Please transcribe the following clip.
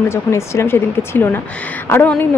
আমরা যখন এসেছিলাম সেদিনকে ছিল না। আরও অনেক।